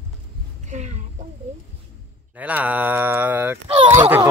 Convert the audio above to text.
Đấy là không thành.